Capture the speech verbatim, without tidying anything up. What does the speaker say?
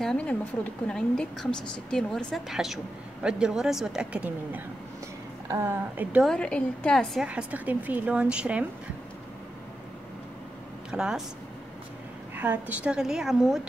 الثامن المفروض يكون عندك خمسة وستين غرزة حشو، عدي الغرز وتأكدي منها. آه الدور التاسع حستخدم فيه لون shrimp. خلاص، حتشتغلي عمود.